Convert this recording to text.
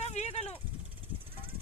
ఈగలు.